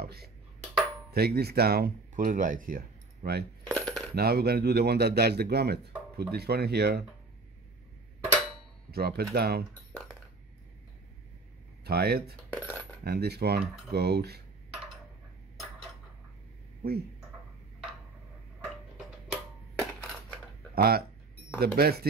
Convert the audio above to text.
Take this down, put it right here, right? Now we're going to do the one that does the grommet. Put this one in here, drop it down, tie it, and this one goes. Whee. The best thing.